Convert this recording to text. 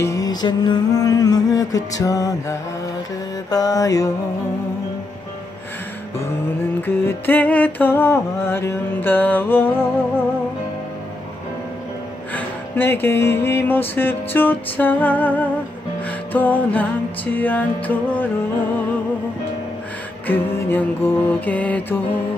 이제 눈물 그쳐 나를 봐요. 우는 그대 더 아름다워. 내게 이 모습조차 더 남지 않도록 그냥 고개.